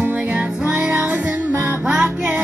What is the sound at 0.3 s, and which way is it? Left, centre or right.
Music, centre.